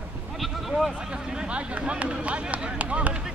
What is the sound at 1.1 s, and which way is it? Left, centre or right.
Speech, centre.